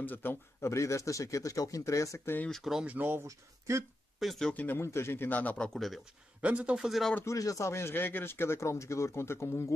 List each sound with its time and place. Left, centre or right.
0.0 s speech: left
2.5 s speech: centre
2.9 s speech: right
3.3 s speech: right
4.2 s speech: centre
4.7 s a man's voice: left
5.7 s speech: centre
6.4 s speech: centre
6.9 s speech: centre
7.2 s speech: left